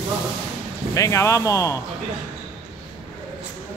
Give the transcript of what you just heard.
Venga, vamos.